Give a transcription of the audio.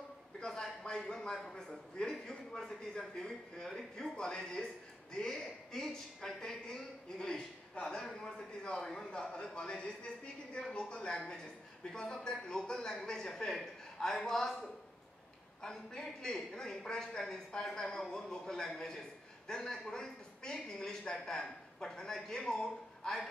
Because even my professor, very few universities and very, very few colleges, they teach content in English. The other universities or even the other colleges, they speak in their local languages. Because of that local language effect, I was completely impressed and inspired by my own local languages. Then I couldn't speak English that time. But when I came out, I